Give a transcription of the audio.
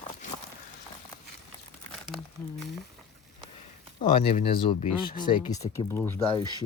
Ну, вони внизу більше. Це якісь такі блуждаючі.